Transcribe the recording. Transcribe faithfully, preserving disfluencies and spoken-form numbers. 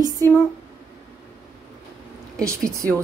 E sfizioso.